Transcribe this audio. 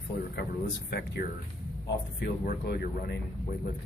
Fully recovered. Will this affect your off the field workload, your running, weightlifting?